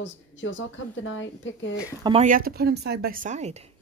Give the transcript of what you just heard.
She goes, I'll come tonight and pick it. Amar, you have to put them side by side.